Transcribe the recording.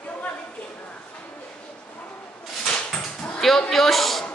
丢丢。